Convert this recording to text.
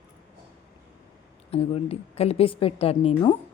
అదిగోండి కలిపేసి పెట్టాను నేను.